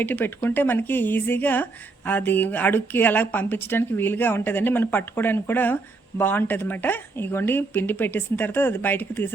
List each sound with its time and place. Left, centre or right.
0.0 s speech: centre